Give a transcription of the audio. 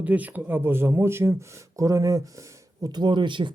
Водичку або замочуємо коренеутворюючих.